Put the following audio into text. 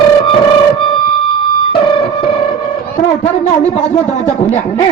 तो उठा रे, मैं उन्हीं बाजू दरवाजा खोलिया।